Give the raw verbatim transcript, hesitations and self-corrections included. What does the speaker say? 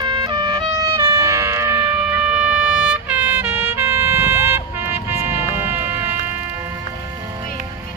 (no speech)